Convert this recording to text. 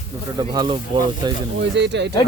দুটোটা ভালো বড় সাইজের। ওই যে এটা।